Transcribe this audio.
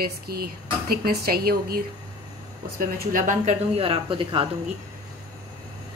इसकी थिकनेस चाहिए होगी उस पर मैं चूल्हा बंद कर दूंगी और आपको दिखा दूंगी।